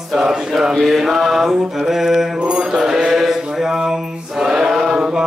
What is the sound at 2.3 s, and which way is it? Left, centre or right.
Mantra, right.